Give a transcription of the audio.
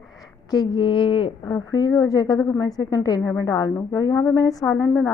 कि ये फ्रीज़ हो जाएगा तो फिर मैं इसे कंटेनर में डाल दूँगी। और यहाँ पे मैंने सालन बना।